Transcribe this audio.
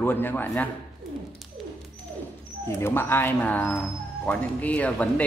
Luôn nha các bạn nhé. Thì nếu mà ai mà có những cái vấn đề.